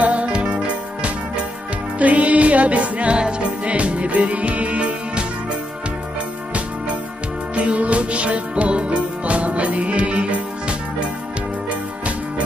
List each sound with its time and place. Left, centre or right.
0.0 s music: right
7.5 s music: right